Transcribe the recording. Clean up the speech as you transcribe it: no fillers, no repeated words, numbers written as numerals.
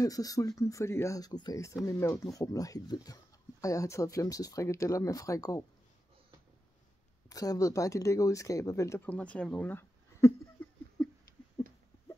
Jeg er så sulten, fordi jeg har skulle faste, og min mave den rumler helt vildt. Og jeg har taget Flemses frikadeller med fra i går. Så jeg ved bare, at de ligger ude i skabet og venter på mig, til jeg vågner.